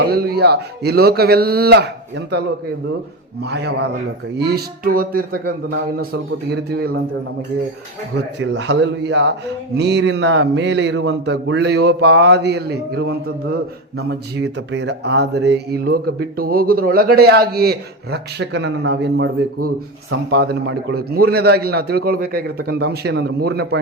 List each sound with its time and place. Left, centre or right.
0.0 s a man's voice: right
3.4 s a man's voice: right
6.5 s a man's voice: right
8.4 s speech: right
20.3 s a man's voice: right